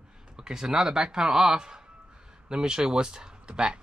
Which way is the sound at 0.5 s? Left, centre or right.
Right.